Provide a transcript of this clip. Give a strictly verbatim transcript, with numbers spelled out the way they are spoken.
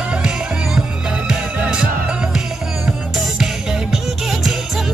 이게 진짜.